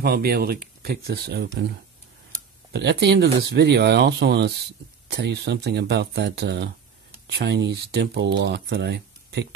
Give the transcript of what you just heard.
I'll be able to pick this open. But at the end of this video, I also want to tell you something about that Chinese dimple lock that I picked.